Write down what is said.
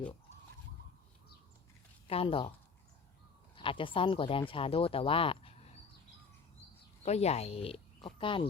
อยู่ ก้านดอก อาจจะสั้นกว่าแดงชาโดแต่ว่า ก็ใหญ่ก็ก้าน